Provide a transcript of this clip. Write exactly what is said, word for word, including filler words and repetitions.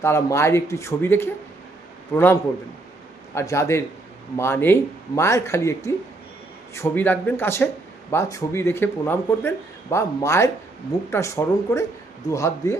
তারা মায়ের একটি ছবি রেখে প্রণাম করবেন। আর যাদের মা নেই, মায়ের খালি একটি ছবি রাখবেন কাছে, বা ছবি রেখে প্রণাম করবেন, বা মায়ের মুখটা স্মরণ করে দু হাত দিয়ে।